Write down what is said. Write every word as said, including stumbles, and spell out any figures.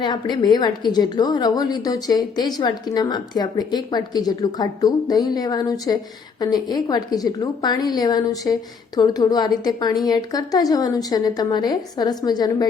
આપણે બે વાટકી જેટલો રવો લીધો છે. તે જ વાટકીના માપથી આપણે એક વાટકી જેટલું ખાટું દહીં લેવાનું છે અને એક વાટકી જેટલું પાણી લેવાનું છે. થોડું થોડું આ રીતે પાણી એડ કરતા જવાનું છે અને તમારે સરસ મજાનું.